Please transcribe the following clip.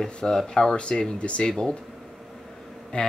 With power saving disabled.